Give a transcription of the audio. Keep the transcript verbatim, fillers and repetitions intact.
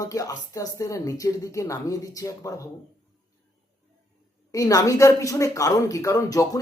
আস্তে আস্তে এরা নিচের দিকে নামিয়ে দিচ্ছে, একবার ভাবুন। এই নামিয়ে দেওয়ার পিছনে কারণ কি? কারণ যখন